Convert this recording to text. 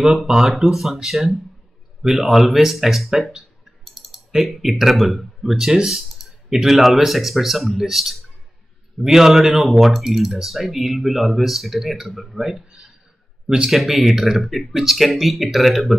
Your power2 function will always expect a iterable, which is it will always expect some list. We already know what yield does, right? Yield will always get an iterable, right? Which can be iterable.